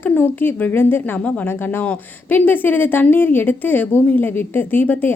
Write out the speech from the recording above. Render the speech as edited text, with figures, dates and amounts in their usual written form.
நோக்கி விழுந்து நாம வணங்கணும். பின்பு சிறிது தண்ணீர் எடுத்து பூமியில விட்டு தீபத்தை